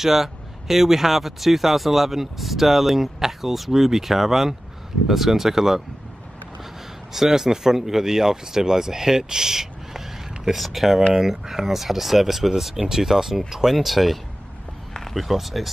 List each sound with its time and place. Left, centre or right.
0.0 s speech: centre